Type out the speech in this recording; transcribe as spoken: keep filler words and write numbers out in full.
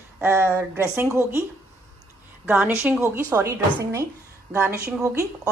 Dressing होगी, garnishing होगी, sorry dressing नहीं, गार्निशिंग होगी।